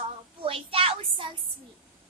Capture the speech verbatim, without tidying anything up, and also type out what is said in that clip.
Oh boy, that was so sweet.